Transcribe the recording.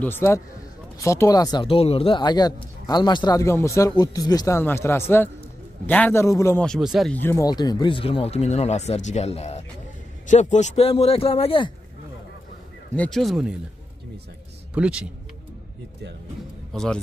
Do'stlar, sotib olasizlar dollarda, agar almashtiradigan bo'lsalar 35 dan almashtirasizlar. Garda rubl olmoqchi bo'lsalar 26 ming, 126 mingdan olasizlar jigarlar. Shef, qo'shib qo'yaymi reklamaga? Necha o'zi buni yili? 2008. Pulichi? 7,5. Bozor.